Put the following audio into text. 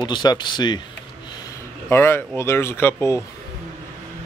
We'll just have to see. All right, well, there's a couple.